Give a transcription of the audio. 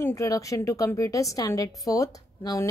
Introduction to Computer Standard 4th. Now.